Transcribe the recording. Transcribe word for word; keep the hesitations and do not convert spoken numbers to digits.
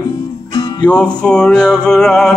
You're forever I.